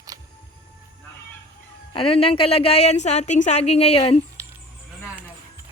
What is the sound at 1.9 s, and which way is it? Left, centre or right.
A woman's voice, left.